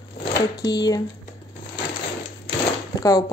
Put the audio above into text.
Такие. Такая.